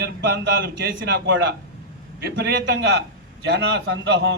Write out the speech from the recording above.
నిర్బంధాలు చేసినా కూడా విపరీతంగా జన సందోహం.